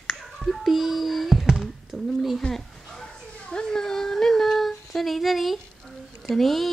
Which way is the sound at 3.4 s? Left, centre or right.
Centre.